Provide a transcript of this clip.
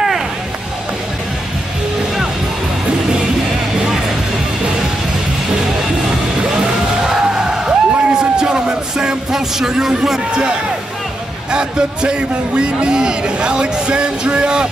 Ladies and gentlemen, Sam Fulcher, your web deck. At the table, we need Alexandria.